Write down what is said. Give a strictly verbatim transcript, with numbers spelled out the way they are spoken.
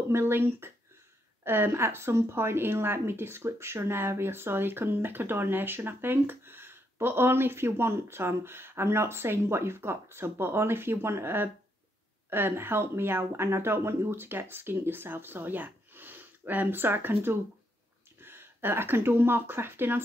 My link um, at some point in like my description area so you can make a donation, I think. But only if you want to. I'm, I'm not saying what you've got to, but only if you want to um, help me out, and I don't want you to get skint yourself. So yeah, um, so I can do uh, I can do more crafting and